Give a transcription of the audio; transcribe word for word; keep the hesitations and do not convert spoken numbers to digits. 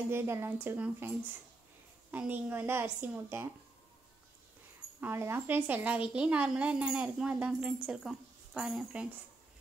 இது இதெல்லாம் வச்சுருக்காங்க ஃப்ரெண்ட்ஸ். அண்ட் இங்கே வந்து அரிசி மூட்டை. அவ்வளோதான் ஃப்ரெண்ட்ஸ். எல்லா வீட்லேயும் நார்மலாக என்னென்ன இருக்குமோ அதுதான் ஃப்ரெண்ட்ஸ் இருக்கும். பாருங்கள் ஃப்ரெண்ட்ஸ்.